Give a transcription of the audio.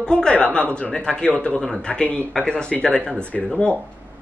今回はまあもちろんね、竹用ってことなので竹に開けさせていただいたんですけれども、